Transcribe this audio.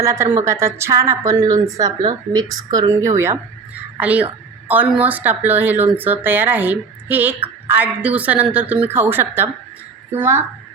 चला तर मग आता छान आपण लोणचं आपलं मिक्स करून घेऊया आणि ऑलमोस्ट आपलं हे लोणचं तयार आहे. हे एक 8 दिवसानंतर तुम्ही खाऊ शकता किंवा.